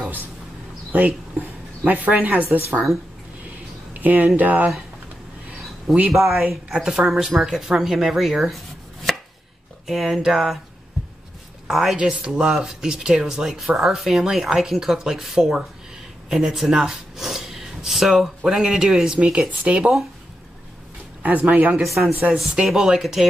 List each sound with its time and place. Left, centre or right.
0.9 s a woman's voice: right
4.0 s a woman's voice: right
6.0 s speech: centre
9.1 s chopping: centre
9.8 s speech: centre
11.6 s a woman's voice: centre
16.3 s gasp: centre
18.4 s speech: centre
21.2 s a woman's voice: right
21.8 s speech: centre